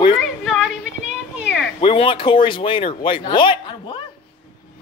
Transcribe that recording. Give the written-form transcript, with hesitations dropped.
Corey's not even in here. We want Corey's wiener. Wait, what? What?